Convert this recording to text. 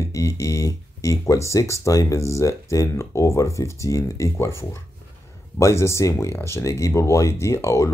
EE equal 6 times 10 over 15 equal 4. By the same way، عشان أجيب ال YD أقول.